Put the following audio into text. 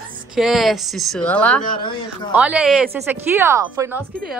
Esquece isso, olha lá. Olha esse aqui, ó, foi nós que deu.